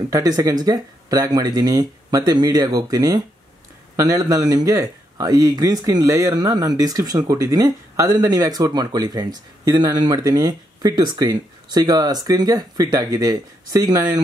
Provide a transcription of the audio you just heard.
30 ಸೆಕೆಂಡ್ಸ್ಗೆ drag ಮಾಡಿದ್ದೀನಿ. ಮತ್ತು ಮೀಡಿಯಾಗೆ ಹೋಗ್ತೀನಿ. ನಾನು ಹೇಳಿದ್ನಲ್ಲ ನಿಮಗೆ, ಈ ಗ್ರೀನ್ ಸ್ಕ್ರೀನ್ ಲೇಯರ್ನ ನಾನು ಡಿಸ್ಕ್ರಿಪ್ಷನ್ ಕೊಟ್ಟಿದ್ದೀನಿ, ಅದರಿಂದ ನೀವು ಎಕ್ಸ್ಪೋರ್ಟ್ ಮಾಡ್ಕೊಳ್ಳಿ ಫ್ರೆಂಡ್ಸ್. ಇದನ್ನು ನಾನೇನು ಮಾಡ್ತೀನಿ, fit to screen. So ಈಗ ಸ್ಕ್ರೀನ್ಗೆ ಫಿಟ್ ಆಗಿದೆ. ಸೊ ಈಗ ನಾನೇನು